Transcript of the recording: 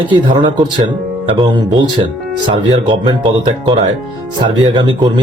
অনেকেই ধারণা করছেন এবং বলছেন সার্বিয়ার গভর্নমেন্ট পদত্যাগ করায় সার্বিয়াগামী কর্মী।